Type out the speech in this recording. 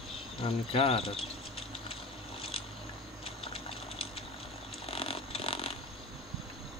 Unguarded.